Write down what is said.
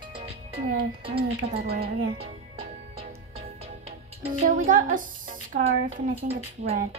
Okay, I need to put that away. Okay. So we got a scarf, and I think it's red.